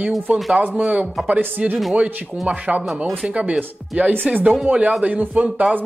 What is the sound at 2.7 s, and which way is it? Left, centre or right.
Speech, right.